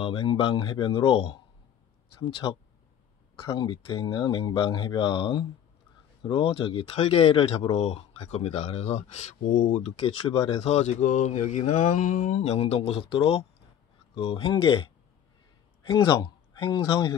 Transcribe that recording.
맹방해변으로 삼척항 밑에 있는 맹방해변으로 저기 털게를 잡으러 갈 겁니다. 그래서 오후 늦게 출발해서 지금 여기는 영동고속도로 그 횡성.